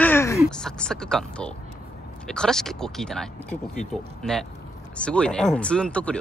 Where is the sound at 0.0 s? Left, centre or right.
Centre.